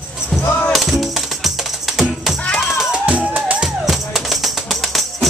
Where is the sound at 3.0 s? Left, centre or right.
Right.